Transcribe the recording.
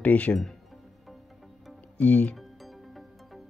Rotation. E.